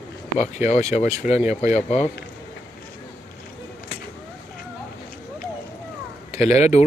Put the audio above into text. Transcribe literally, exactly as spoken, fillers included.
Bak yavaş yavaş fren yapa yapa. Tellere doğru.